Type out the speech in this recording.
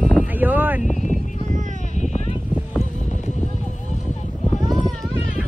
Ayun.